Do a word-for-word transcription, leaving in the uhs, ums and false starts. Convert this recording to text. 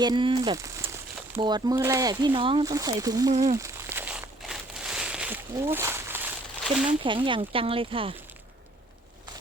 ย็นแบบ ปวดมือเลยอ่ะพี่น้องต้องใส่ถุงมือ โอ้โห เป็นน้ำแข็งอย่างจังเลยค่ะ